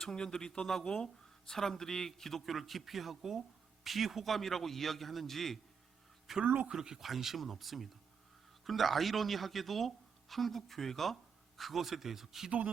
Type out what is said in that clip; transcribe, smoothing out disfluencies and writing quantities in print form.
청년들이 떠나고 사람들이 기독교를 기피하고 비호감이라고 이야기하는지 별로 그렇게 관심은 없습니다. 그런데 아이러니하게도 한국 교회가 그것에 대해서 기도는